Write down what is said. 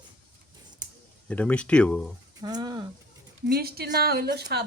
এটা মিষ্টি হবো। হ্যাঁ, মিষ্টি না হইলেও স্বাদ।